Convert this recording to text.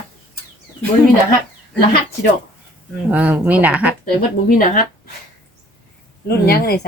บ่มีรหัส รหัสสิดอก เออ มีหน้าฮัด แต่เบิดบ่มีรหัส รุ่นยังนี่